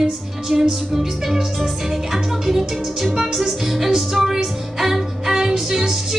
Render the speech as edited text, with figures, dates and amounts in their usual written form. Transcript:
A chance to go just because I sitting and drunk and addicted to boxes and stories and anxious.